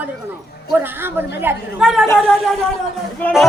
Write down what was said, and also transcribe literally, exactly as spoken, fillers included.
இருக்கணும், ஒரு ஆம்பளை மாதிரி அடிக்கணும். டேய், டேய், டேய், டேய், டேய், டேய், டேய். இவ்வளவு.